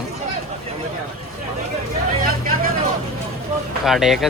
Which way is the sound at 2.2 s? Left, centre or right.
Right.